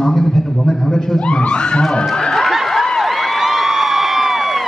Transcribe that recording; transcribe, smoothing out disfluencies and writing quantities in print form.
Independent woman, I would have chosen myself.